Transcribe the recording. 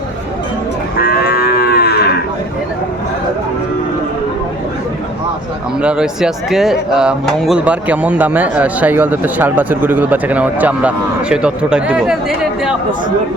আমরা রয়েছি আজকে মঙ্গলবার। কেমন দামে শাহিওয়াল জাতের ষাড় বাছুর গরুগুলো বেচা কেনা হচ্ছে, আমরা সেই তথ্যটাই দেবো।